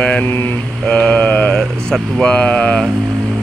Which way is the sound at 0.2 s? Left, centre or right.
Left.